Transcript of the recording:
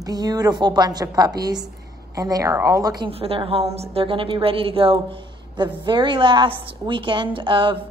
Beautiful bunch of puppies, and they are all looking for their homes. They're going to be ready to go the very last weekend of